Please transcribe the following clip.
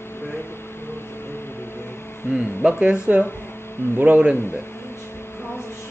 Red clothes every day. 맞게 했어요. 뭐라 그랬는데? Because.